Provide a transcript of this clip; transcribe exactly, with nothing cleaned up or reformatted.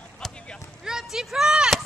You're up, Team Cross!